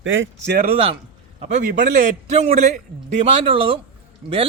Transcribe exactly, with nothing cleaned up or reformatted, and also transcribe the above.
ദേ ചെറുതാണ്. അപ്പോൾ വിപണിയിൽ ഏറ്റവും കൂടുതൽ ഡിമാൻഡ് ഉള്ളതും വില.